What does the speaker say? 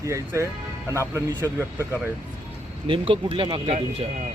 यायचं आहे आणि आपला निषेध व्यक्त करायचा. नेमकं कुठल्या मागण्या तुमच्या?